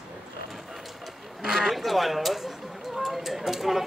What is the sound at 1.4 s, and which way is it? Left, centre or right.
A man's voice, centre.